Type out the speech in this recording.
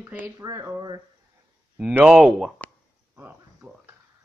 Paid for it, or? No! Oh, fuck.